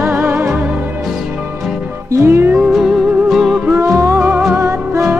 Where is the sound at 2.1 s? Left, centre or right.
Right.